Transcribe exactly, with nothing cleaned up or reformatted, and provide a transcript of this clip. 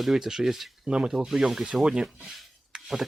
Дивіться, що є на металоприйомки сьогодні.